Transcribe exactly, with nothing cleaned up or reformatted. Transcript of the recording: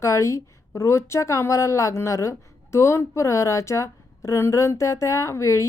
सकाळी रोजच्या कामाला लागणारं, दोन प्रहराच्या रणरणत्या वेळी.